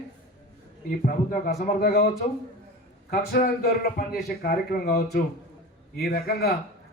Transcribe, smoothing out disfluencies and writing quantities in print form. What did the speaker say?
ఈ ప్రభుత్వం అసమర్థ కావచ్చు, కక్ష ధోరణిలో పనిచేసే కార్యక్రమం కావచ్చు, ఈ రకంగా.